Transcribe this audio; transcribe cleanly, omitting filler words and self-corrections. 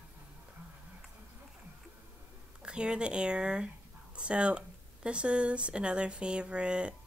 Clear the air. So this is another favorite.